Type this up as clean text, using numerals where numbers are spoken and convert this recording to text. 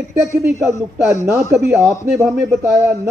Technical नुक्ता है, ना कभी आपने हमें बताया ना।